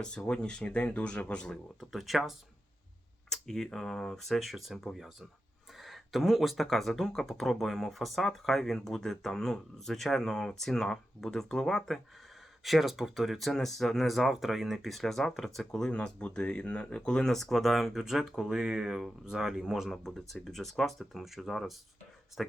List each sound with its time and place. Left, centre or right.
0.3 s speech: centre
1.8 s speech: centre
3.2 s speech: centre
5.8 s speech: centre
15.9 s speech: left
17.3 s speech: centre
19.9 s speech: centre